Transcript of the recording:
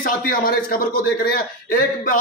साथी हमारे इस खबर को देख रहे हैं, एक।